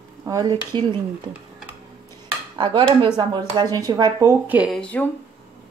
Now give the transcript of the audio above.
Olha que lindo. Agora, meus amores, a gente vai pôr o queijo.